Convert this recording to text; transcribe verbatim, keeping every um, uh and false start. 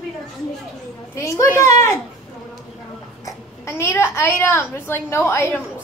Dang it. Squidward! I need an item. There's like no items.